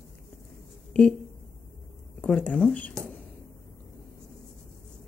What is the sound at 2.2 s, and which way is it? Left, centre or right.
Speech, centre.